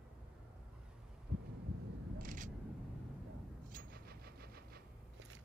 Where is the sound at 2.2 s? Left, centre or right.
Right.